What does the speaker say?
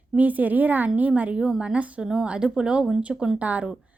మీ శరీరాన్ని మరియు మనస్సును అదుపులో ఉంచుకుంటారు.